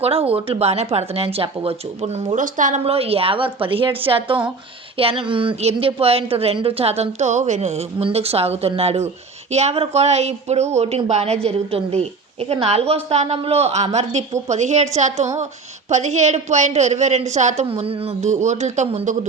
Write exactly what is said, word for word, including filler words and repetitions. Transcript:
కూడా ఓట్లు బాగానే పడుతున్నాయని చెప్పవచ్చు. ఇప్పుడు మూడో స్థానంలో యావర్ పదిహేడు శాతం ఎన ఎనిమిది పాయింట్ రెండు శాతంతో ముందుకు సాగుతున్నాడు. యావర్ కూడా ఇప్పుడు ఓటింగ్ బాగానే జరుగుతుంది. ఇక నాలుగో స్థానంలో అమర్దీప్ పదిహేడు శాతం పదిహేడు పాయింట్ ఇరవై రెండు శాతం ముందు ఓట్లతో ముందుకు.